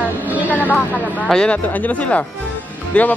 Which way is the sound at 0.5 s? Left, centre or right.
Left.